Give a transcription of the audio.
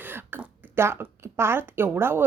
त्या पार्थ एवढा.